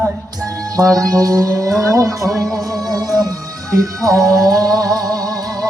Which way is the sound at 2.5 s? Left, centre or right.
Right.